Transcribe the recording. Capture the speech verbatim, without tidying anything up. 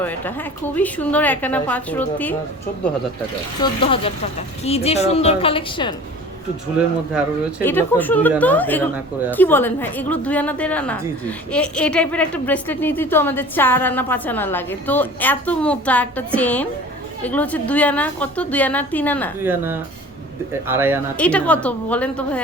এটা হ্যাঁ, খুবই সুন্দর, এক আনা পাঁচ রতি। চোদ্দ হাজার টাকা। চোদ্দ হাজার টাকা। কি যে সুন্দর কালেকশন। একটু ঝুলের মধ্যে আরো রয়েছে। এটা খুব সুন্দর তো। কি বলেন ভাই, এগুলো দুই আনা দেড় আনা? জি জি। এই টাইপের একটা ব্রেসলেট নিতেই তো আমাদের চার আনা পাঁচ আনা লাগে, তো এত মোটা একটা চেন, এগুলো হচ্ছে দুই আনা, কত? দুই আনা তিন আনা? দুই আনা আড়াই আনা। এটা কত বলেন তো ভাই?